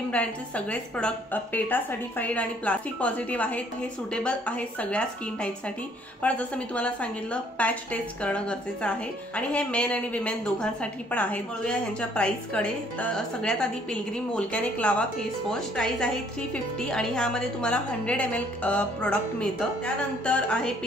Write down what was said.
ब्रँडचे सगळेच product PETA certified आणि प्लास्टिक पॉझिटिव्ह आहेत. हे सुटेबल आहे सगळ्या स्किन टाईपसाठी, पण जसं मी तुम्हाला सांगितलं, पॅच टेस्ट करणं गरजेचं आहे आणि हे मेन आणि विमेन दोघांसाठी पण आहे. वळूया ह्यांच्या प्राइसकडे. तर सगळ्यात आधी Pilgrim Volcanic Lava face wash, price आहे 350 आणि ह्यामध्ये तुम्हाला 100 ml product मिळतं. त्यानंतर आहे.